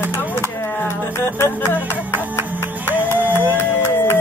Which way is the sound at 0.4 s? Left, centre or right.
Left.